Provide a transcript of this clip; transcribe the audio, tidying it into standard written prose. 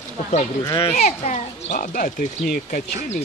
Какая игрушка? Это. А, да, это их не качели.